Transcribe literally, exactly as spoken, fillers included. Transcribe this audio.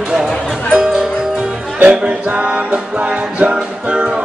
Every time the flag's unfurled.